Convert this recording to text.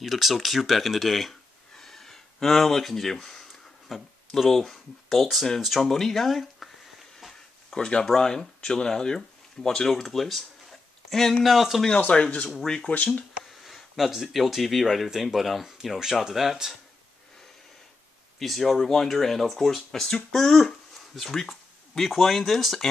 You look so cute back in the day. What can you do? My little Bolts and Tromboni guy. Of course, got Brian chilling out here, watching over the place. And now something else I just re-questioned. Not the old TV, right, everything, but, you know, shout out to that. VCR rewinder, and of course, my super is requiring this.